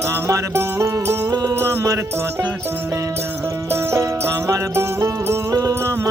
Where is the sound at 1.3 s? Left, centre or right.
Right.